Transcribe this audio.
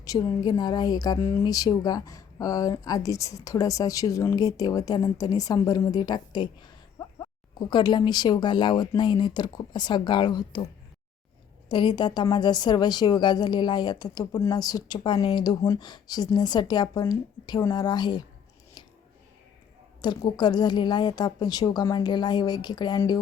चिरून घेणार आहे, कारण मी शेवगा आधीच थोडासा शिजवून घेते व त्यानंतर सांबारमध्ये टाकते. कुकरला मी शेवगा लावत नाही, नाहीतर खूप असा गाळ होतो. तरी आता माझा सर्व शेवगा झालेला आहे. आता तो पुन्हा स्वच्छ पाण्याने धुवून शिजण्यासाठी आपण ठेवणार आहे. तर कुकर झालेला आहे. आता आपण शेवगा मांडलेला आहे व एकीकडे अंडी.